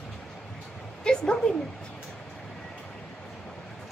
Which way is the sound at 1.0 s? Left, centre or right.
Centre.